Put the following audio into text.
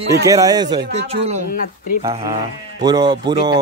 ¿Y qué era eso? Qué chulo. Una tripa. Ajá. Puro.